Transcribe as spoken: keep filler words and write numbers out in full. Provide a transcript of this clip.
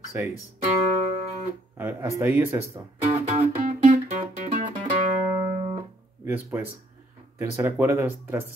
seis. A ver, hasta ahí es esto. Y después, tercera cuerda, traste.